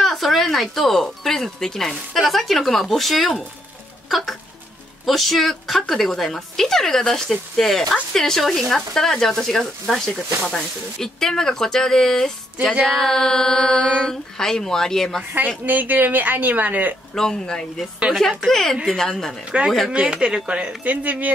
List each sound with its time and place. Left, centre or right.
0.0 s speech: centre
2.1 s speech: centre
5.0 s a woman's voice: centre
15.3 s speech: right
17.1 s a woman's voice: centre
19.5 s speech: right
20.5 s speech: right